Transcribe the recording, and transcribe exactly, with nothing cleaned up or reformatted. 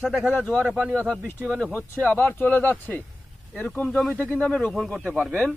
দেখা যায় জোয়ারের পানি অথবা বৃষ্টির পানি হচ্ছে আবার চলে যাচ্ছে, এরকম জমিতে কিন্তু আপনি রোপণ করতে পারবেন।